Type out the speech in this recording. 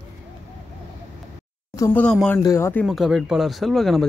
9ஆம் ஆண்டு அதிமுக வேட்பாளர் செல்வ கணபதி.